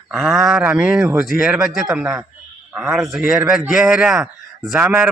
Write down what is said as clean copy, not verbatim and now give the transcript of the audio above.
আর আমি হজিয়ার বাদ যেতাম না, আর জিয়ার বাদ গিয়ে হেরা জামার।